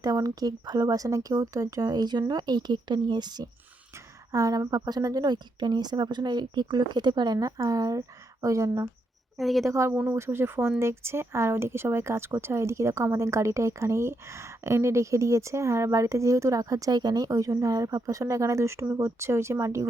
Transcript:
তেমন কেক ভালোবাসে না কেউ, তো এই জন্য এই কেকটা নিয়ে এসেছি। আর আমার পাপা সোনার জন্য ওই কেকটা নিয়ে এসেছি। পাপা সোনা এই কেকগুলো খেতে পারে না, আর ওই জন্য। এদিকে দেখো আমার বোনু বসে বসে ফোন দেখছে, আর ওদিকে সবাই কাজ করছে। আর এদিকে দেখো আমাদের গাড়িটা এখানেই এনে রেখে দিয়েছে, আর বাড়িতে যেহেতু রাখার জায়গা নেই ওই জন্য। আর পাপা সোনা এখানে দুষ্টুমি করছে, ওই যে মাটি।